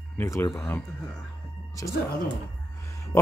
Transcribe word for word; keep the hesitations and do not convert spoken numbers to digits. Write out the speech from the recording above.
Nuclear bomb. Just What's that other one?